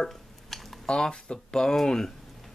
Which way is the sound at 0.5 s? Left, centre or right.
Centre.